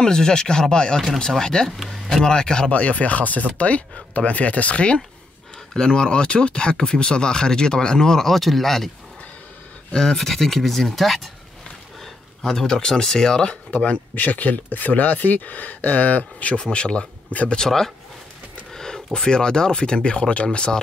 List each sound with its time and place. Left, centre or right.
0.0 s speech: centre
2.7 s speech: left; by 8.9 s centre
9.9 s speech: centre
12.4 s speech: centre
13.7 s speech: left
14.1 s speech: left
16.7 s speech: left
17.3 s speech: left
17.6 s speech: centre
18.8 s a sound: centre
19.1 s speech: centre